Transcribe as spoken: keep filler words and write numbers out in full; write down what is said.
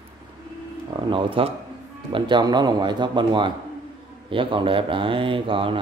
Đó, nội thất bên trong đó là ngoại thất bên ngoài rất còn đẹp đấy, còn.